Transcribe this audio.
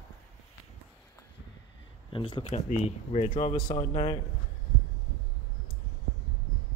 And just looking at the rear driver's side now.